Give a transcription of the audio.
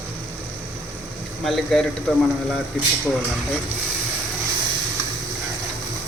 మళ్ళీ గరిటెతో మనం ఇలా తిప్పుకోవాలండి.